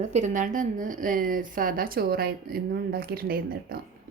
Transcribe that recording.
പെരുന്നാളിന്റെ അന്ന് സാധാ ചോറായിരുന്നു ഉണ്ടാക്കിയിട്ടുണ്ടായിരുന്നു കേട്ടോ.